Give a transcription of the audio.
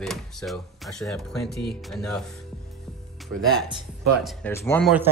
So I should have plenty enough for that. But there's one more thing.